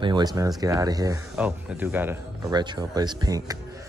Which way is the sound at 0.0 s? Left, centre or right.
Centre.